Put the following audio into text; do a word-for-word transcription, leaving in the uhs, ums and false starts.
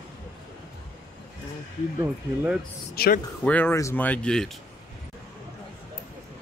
Okie dokie, let's check where is my gate.